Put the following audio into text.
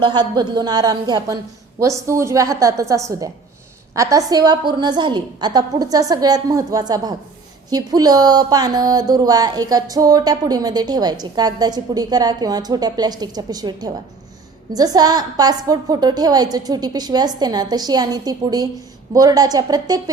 हात बदलून आराम घ्या, पण वस्तू उजव्या हातातच असू द्या. आता सेवा पूर्ण झाली. आता पुढचा सगळ्यात महत्त्वाचा भाग, ही फुलं, पानं, दुर्वा एका छोट्या पुडीमध्ये ठेवायची. कागदाची पुडी करा किंवा छोट्या प्लॅस्टिकच्या पिशवीत ठेवा. जसा पासपोर्ट फोटो ठेवायचं छोटी पिशवी असते ना तशी. आणि ती पुडी बोर्डाच्या प्रत्येक.